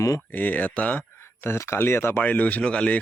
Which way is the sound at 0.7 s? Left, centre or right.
Left.